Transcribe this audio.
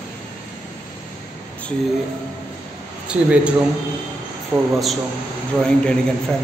Three bedroom, 4 bathroom, drawing, dining and family.